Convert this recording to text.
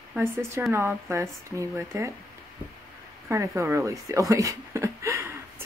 My sister-in-law blessed me with it. Kind of feel really silly.